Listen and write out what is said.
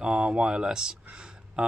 are wireless.